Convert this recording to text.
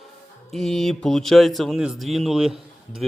І виходить, вони здвинули.